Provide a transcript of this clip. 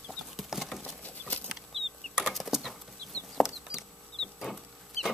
(no speech)